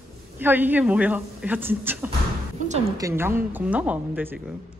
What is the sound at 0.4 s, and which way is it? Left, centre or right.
Speech, centre.